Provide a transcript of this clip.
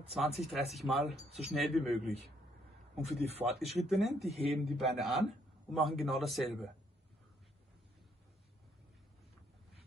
20, 30 Mal so schnell wie möglich. Und für die Fortgeschrittenen, die heben die Beine an und machen genau dasselbe.